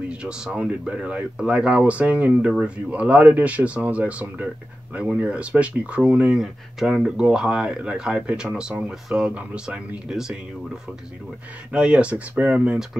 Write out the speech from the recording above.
Just sounded better. Like I was saying in the review, a lot of this shit sounds like some dirt. Like when you're especially crooning and trying to go high, like high pitch on a song with Thug, I'm just like, Meek, this ain't you. What the fuck is he doing? Now, yes, experiment, play.